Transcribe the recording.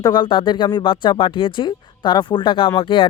গতকাল তাদেরকে আমি বাচ্চা পাঠিয়েছি, তারা ফুল টাকা আমাকে।